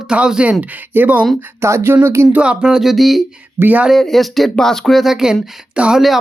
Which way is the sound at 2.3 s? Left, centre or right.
Right.